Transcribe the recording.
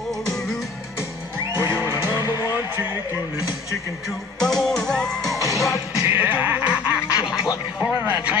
Loop. Well, you're the number one chick in this chicken coop. I wanna rock, rock. Look, we're running out of time.